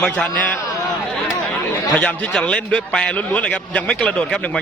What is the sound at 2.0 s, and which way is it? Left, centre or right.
A man's voice, centre.